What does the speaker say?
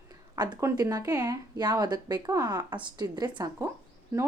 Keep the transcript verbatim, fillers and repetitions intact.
ಅದ್ಕೊಂಡು ತಿನ್ನೋಕ್ಕೆ ಯಾವ ಅದಕ್ಕೆ ಬೇಕೋ ಅಷ್ಟಿದ್ದರೆ ಸಾಕು.